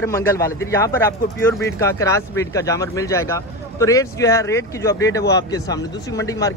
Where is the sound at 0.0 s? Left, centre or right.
Centre.